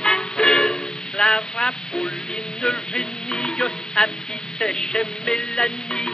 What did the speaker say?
Clara, Pauline, Eugénie habitait chez Mélanie.